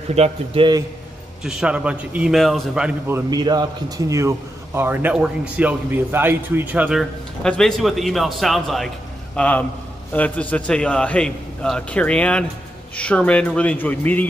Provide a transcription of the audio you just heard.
Productive day. Just shot a bunch of emails, inviting people to meet up, continue our networking, see how we can be of value to each other. That's basically what the email sounds like. Let's say, hey, Carrianne Sherman, really enjoyed meeting